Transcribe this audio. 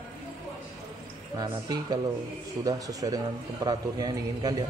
Nah, nanti kalau sudah sesuai dengan temperaturnya yang diinginkan, dia.